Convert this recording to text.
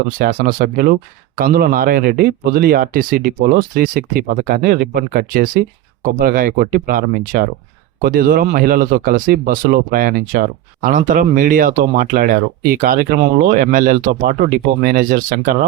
శాసనసభ్యులు కందుల నారాయణ రెడ్డి పొదిలి ఆర్టీసీ డిపోలో స్త్రీ శక్తి పథకాన్ని రిబ్బన్ కట్ చేసి కొబ్బరికాయ కొట్టి ప్రారంభించారు. కొద్ది దూరం మహిళలతో కలిసి బస్సులో ప్రయాణించారు. అనంతరం మీడియాతో మాట్లాడారు. ఈ కార్యక్రమంలో ఎమ్మెల్యేలతో పాటు డిపో మేనేజర్ శంకర్రావు.